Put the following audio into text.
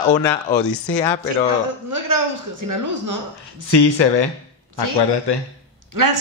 Una odisea, pero... Sí, no grabamos sin la luz, ¿no? Sí, se ve. ¿Sí? Acuérdate. Ah,